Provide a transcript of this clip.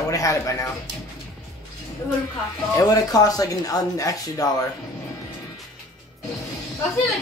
I would have had it by now. It would have cost. It would have cost like an extra dollar.